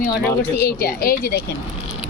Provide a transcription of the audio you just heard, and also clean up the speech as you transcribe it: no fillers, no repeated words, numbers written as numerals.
আমি অর্ডার করছি এইটা, এই যে দেখেন।